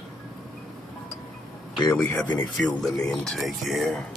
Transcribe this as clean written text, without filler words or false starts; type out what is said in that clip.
Barely have any fuel in the intake here.